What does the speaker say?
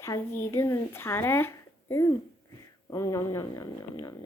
자기 일은 잘해? 응. 옴뇸뇸뇸뇸뇸.